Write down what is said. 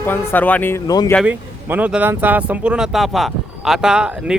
पण सर्वांनी नोंद घ्यावी. मनोजदादांचा हा संपूर्ण ताफा आता.